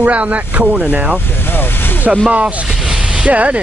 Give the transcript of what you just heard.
Round that corner now. So mask, yeah, isn't it?